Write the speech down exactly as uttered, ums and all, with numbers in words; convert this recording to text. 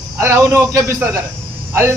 ಆದ್ರೆ ಅವನು ಒಕ್ಕೆಬ್ಬಿಸ್ತಾ ಇದ್ದಾರೆ. ಅದರಿಂದ.